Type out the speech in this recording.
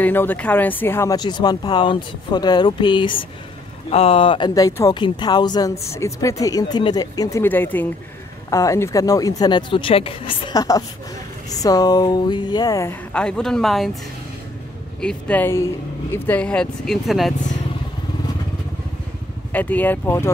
Know the currency, how much is £1 for the rupees, and they talk in thousands. It's pretty intimidating, and you've got no internet to check stuff. So yeah, I wouldn't mind if they had internet at the airport.